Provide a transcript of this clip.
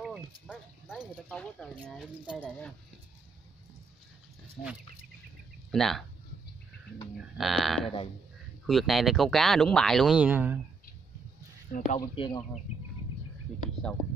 Mấy người ta câu quá trời nhà bên tay này nha. Nè. À, khu vực này là câu cá đúng bài luôn gì. Nhưng mà câu bên kia ngon hơn. Bên kia sâu.